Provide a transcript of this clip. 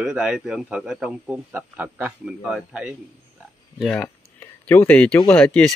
Đại tượng Phật ở trong cuốn tập Phật á, mình coi thấy. Dạ. Chú thì chú có thể chia.